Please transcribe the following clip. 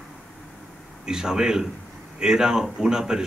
Isabel era una persona.